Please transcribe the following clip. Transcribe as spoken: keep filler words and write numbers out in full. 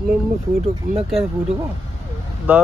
मैं मैं फोटो मैं कैसे फोटो को?